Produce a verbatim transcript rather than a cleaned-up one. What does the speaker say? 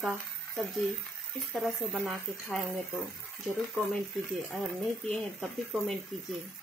का सब्जी इस तरह से बना के खाए होंगे तो ज़रूर कमेंट कीजिए, अगर नहीं किए हैं तब भी कमेंट कीजिए।